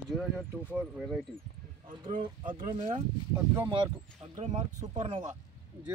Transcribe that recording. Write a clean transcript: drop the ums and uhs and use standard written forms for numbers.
0024 variety. Agromea. Agromark. Agromark super Nova.